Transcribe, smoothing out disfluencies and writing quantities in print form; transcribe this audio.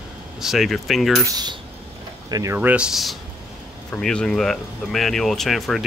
Save your fingers and your wrists from using the manual chamfer